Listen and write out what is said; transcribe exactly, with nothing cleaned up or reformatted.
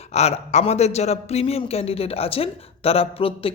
আর আমাদের যারা premium candidate আছেন, তারা প্রত্যেক।